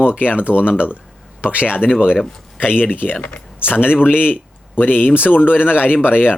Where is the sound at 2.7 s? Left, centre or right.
Left.